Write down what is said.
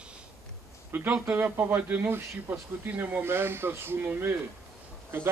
Todėl tave pavadinu šį paskutinį momentą sūnumi.